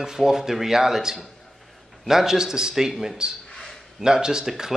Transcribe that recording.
Forth the reality, not just a statement, not just a claim.